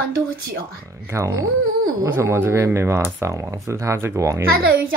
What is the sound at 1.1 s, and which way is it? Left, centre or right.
Speech, right.